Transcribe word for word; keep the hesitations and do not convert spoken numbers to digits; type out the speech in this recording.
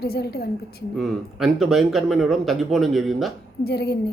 Result కనిపించింది. ఉమ్. అంత భయంకరమైన రోగం తగ్గిపోవడం జరిగిందా? జరిగింది.